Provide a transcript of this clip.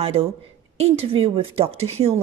Interview with Dr. Healing.